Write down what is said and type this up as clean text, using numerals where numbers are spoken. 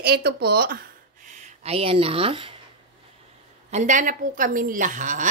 Ito po, ayan na. Handa na po kami lahat.